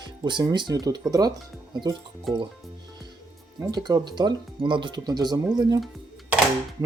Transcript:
Бо семимісні тут квадрат, а тут коло. Ну, така от деталь, вона доступна для замовлення. Ми